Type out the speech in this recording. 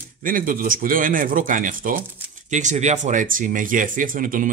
Δεν είναι τίποτα το σπουδαίο, 1 ευρώ κάνει αυτό και έχει σε διάφορα έτσι μεγέθη. Αυτό είναι το νούμερο.